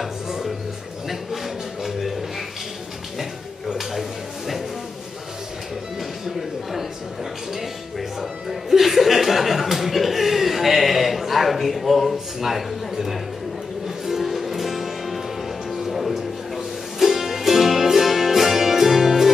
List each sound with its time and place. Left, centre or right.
1.0 s a sound: centre
8.2 s music: centre
11.5 s a man's voice: centre
13.8 s music: centre